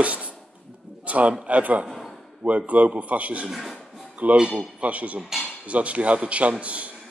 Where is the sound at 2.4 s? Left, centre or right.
Right.